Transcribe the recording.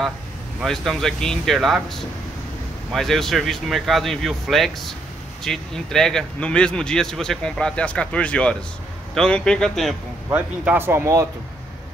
Nós estamos aqui em Interlagos, mas aí o serviço do Mercado Envio Flex te entrega no mesmo dia se você comprar até as 14 horas. Então não perca tempo, vai pintar sua moto.